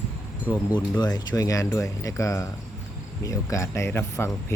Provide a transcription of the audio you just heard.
ร่วมบุญด้วยช่วยงานด้วย และก็มีโอกาสได้รับฟังเพลง